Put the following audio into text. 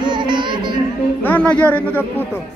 No, no llores, no seas puto.